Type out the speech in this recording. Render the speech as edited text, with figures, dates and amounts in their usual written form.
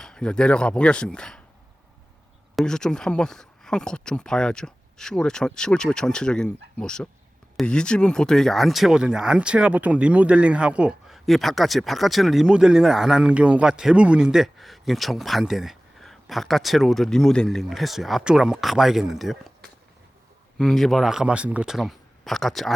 이제 내려가 보겠습니다. 여기서 좀 한번 한 컷 좀 봐야죠. 시골집의 전체적인 모습. 이 집은 보통 이게 안채거든요. 안채가 보통 리모델링하고 이게 바깥채는 리모델링을 안 하는 경우가 대부분인데 이건 정반대네. 바깥채로 리모델링을 했어요. 앞쪽으로 한번 가봐야겠는데요. 이게 바로 아까 말씀드린 것처럼 바깥.